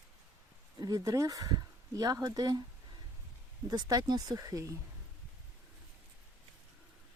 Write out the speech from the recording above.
Відрив ягоди достатньо сухий.